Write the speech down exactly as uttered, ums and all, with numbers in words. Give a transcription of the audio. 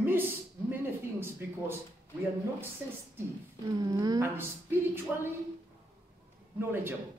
Miss many things because we are not sensitive and spiritually knowledgeable.